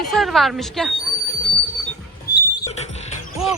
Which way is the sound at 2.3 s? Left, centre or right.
Left.